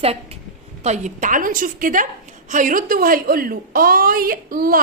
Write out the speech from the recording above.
طيب تعالوا نشوف كده، هيرد وهيقول له I.